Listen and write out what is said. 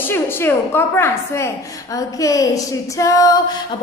Shu, shu, ko pra swe. Okay, shu tho.